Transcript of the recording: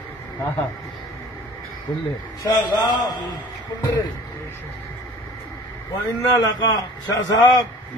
ہاں، کلے۔ شاہ صاحب، کلے۔ وإن لك، شاہ صاحب۔